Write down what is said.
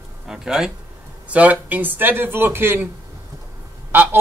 Okay, so instead of looking at